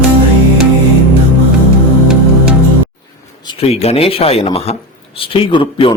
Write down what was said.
ஸ்ரீ கணேசாய நமஹ. ஸ்ரீ குருப்பியோ.